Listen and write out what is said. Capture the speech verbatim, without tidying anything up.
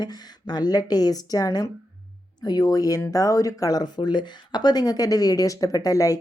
നല്ല ടേസ്റ്റാണ്. അയ്യോ, എന്താ ഒരു കളർഫുള്ള്. അപ്പോൾ നിങ്ങൾക്ക് എന്റെ വീഡിയോ ഇഷ്ടപ്പെട്ടാൽ ലൈക്ക്.